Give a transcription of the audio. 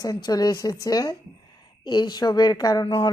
চলে এসেছে। এইসবের কারণ।